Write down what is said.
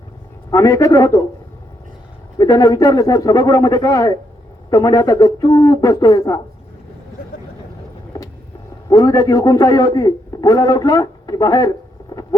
आम्ही एकत्र होतो. मी त्यांना विचारलं, साहेब, सभागृहामध्ये काय आहे? तर म्हणजे आता गपचूप बसतोय असा. पूर्वी त्याची हुकुमशाही होती, बोलायला उठला की बाहेर.